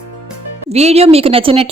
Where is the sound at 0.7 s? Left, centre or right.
Centre.